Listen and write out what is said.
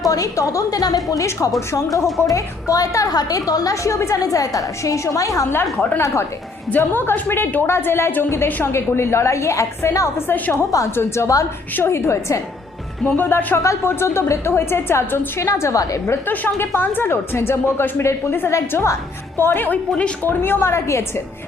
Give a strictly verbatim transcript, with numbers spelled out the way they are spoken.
পরেই তদন্তে নামে পুলিশ। খবর সংগ্রহ করে পয়তারহাটে তল্লাশি অভিযানে যায় তারা। সেই সময় হামলার ঘটনা ঘটে। জম্মু ও কাশ্মীরের ডোডা জেলায় জঙ্গিদের সঙ্গে গুলির লড়াইয়ে এক সেনা অফিসার সহ পাঁচজন জওয়ান শহীদ হয়েছেন। মঙ্গলবার সকাল পর্যন্ত মৃত্যু হয়েছে চারজন সেনা জওয়ানের। মৃত্যুর সঙ্গে পাঞ্জা লড়ছেন জম্মু ও কাশ্মীরের পুলিশের এক জওয়ান। পরে ওই পুলিশ কর্মীও মারা গিয়েছেন।